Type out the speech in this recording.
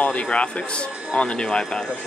Quality graphics on the new iPad.